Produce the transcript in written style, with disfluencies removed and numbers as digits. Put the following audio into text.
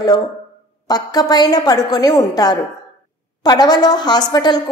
పక్కపైన పడుకొని ఉంటారు. పడవలో హాస్పిటల్.